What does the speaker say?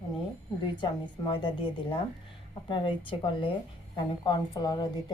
আমি 2 চামচ ময়দা দিয়ে দিলাম। আপনারা ইচ্ছে করলে এখানে কর্নফ্লাওয়ারও দিতে।